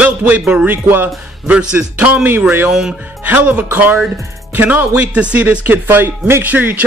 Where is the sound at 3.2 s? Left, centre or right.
Right.